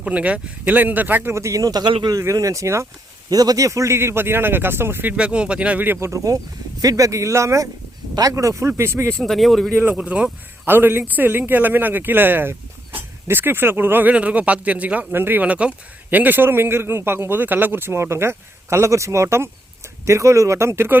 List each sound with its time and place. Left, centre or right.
0.0 s speech: centre
1.3 s a man's voice: right
3.2 s a man's voice: right
5.1 s speech: centre
6.1 s a man's voice: right
9.0 s speech: centre
9.9 s speech: centre
10.7 s a man's voice: right